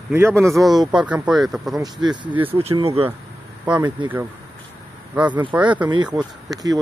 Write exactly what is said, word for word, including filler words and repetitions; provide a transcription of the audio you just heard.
Но я бы назвал его парком поэтов, потому что здесь, здесь очень много памятников разным поэтам, и их вот такие вот.